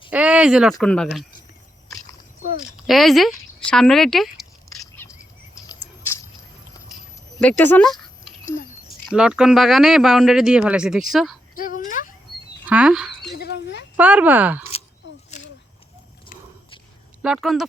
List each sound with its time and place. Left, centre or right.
0.1 s speech: centre
2.8 s speech: centre
4.8 s chirp: centre
7.3 s speech: centre
11.5 s whimper: left
12.6 s a sound: centre
13.3 s a sound: left
13.9 s speech: centre
15.0 s a sound: left
17.2 s speech: centre